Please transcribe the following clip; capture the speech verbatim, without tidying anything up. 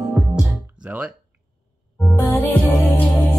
Zealot? But it.